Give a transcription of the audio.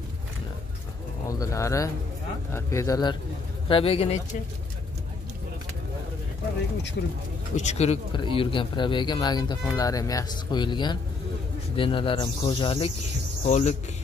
Oldilari torpedalar. Пробег i nechi? Пробег i 3 круг. 3 круг yurgan пробег i, magnitofonlari ham yaxshi qo'yilgan. Сиденья lar ham кожа lik, полик.